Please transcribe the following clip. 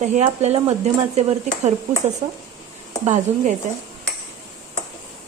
तर हे आपल्याला मध्यम आचेवरती खरपूस असं भाजून घ्यायचं आहे.